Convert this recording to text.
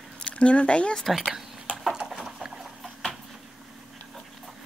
Не надоест, Варька?